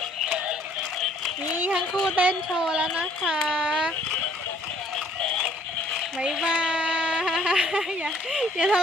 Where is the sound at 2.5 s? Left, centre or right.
Centre.